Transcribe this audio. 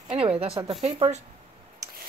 Anyway, those are the papers.